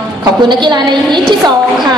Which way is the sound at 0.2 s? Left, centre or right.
Right.